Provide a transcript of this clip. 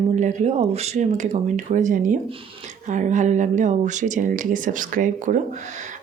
কেমন লাগলো অবশ্যই আমাকে কমেন্ট করে জানিও, আর ভালো লাগলে অবশ্যই চ্যানেলটিকে সাবস্ক্রাইব করো।